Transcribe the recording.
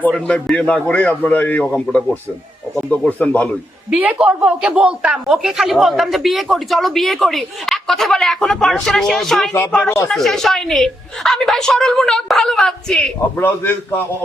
করেন না, বিয়ে না করে আপনারা এই অকামটা করছেন, অকাম তো করছেন ভালোই। বিয়ে করব ওকে বলতাম, ওকে খালি বলতাম যে বিয়ে করি, চলো বিয়ে করি। এক কথা বলে এখনো পড়াশোনা শেষ হয়নি, দোষ আপনারও আছে। পড়াশোনা শেষ হয়নি। আমি ভাই সরল মনে ভালোবাসছি। আপনারা যে।